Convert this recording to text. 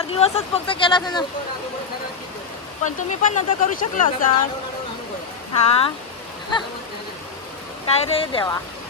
दिवसच फक्त केला ना, पण तुम्ही पण नंतर करू शकला असाल. हा, काय रे देवा.